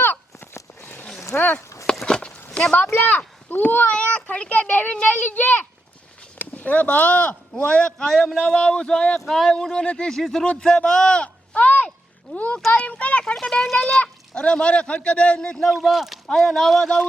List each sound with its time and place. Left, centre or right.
0.0 s a sound: left
1.4 s a child's voice: left
1.9 s a sound: centre
2.9 s a child's voice: left
10.2 s a man's voice: centre
13.3 s speech: centre